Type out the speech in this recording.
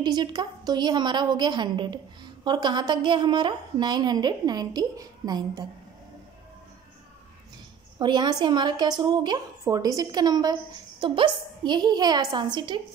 Digit का, तो ये हमारा हो गया 100। और कहाँ तक गया हमारा? 999 तक। और यहाँ से हमारा क्या शुरू हो गया? 4 डिजिट का नंबर। तो बस यही है आसान सी ट्रिक।